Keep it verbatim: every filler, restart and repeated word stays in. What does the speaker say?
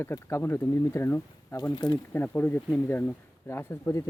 कापून ठेवतो मी मित्रांनो. आपण कमी त्यांना पडू देत नाही मित्रांनो. तर असंच पद्धती.